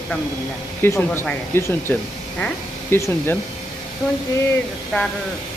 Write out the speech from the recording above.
কি শুনছেন? কি শুনছেন? হ্যাঁ। কি শুনছেন? শুনছি তার।